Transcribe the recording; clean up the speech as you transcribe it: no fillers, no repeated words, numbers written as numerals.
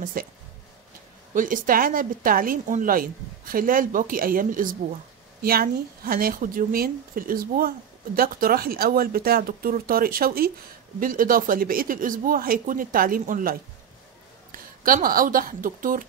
مساء. والاستعانة بالتعليم أونلاين خلال باقي أيام الأسبوع، يعني هناخد يومين في الأسبوع، ده اقتراح الأول بتاع دكتور طارق شوقي، بالإضافة لبقية الأسبوع هيكون التعليم أونلاين. كما أوضح دكتور.